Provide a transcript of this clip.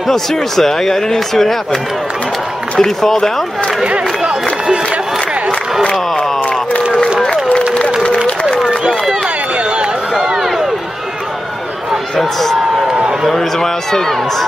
No, seriously, I didn't even see what happened. Did he fall down? Yeah, he fell completely off the track. Aw. He's still not going to get left. That's the reason why I was taking this.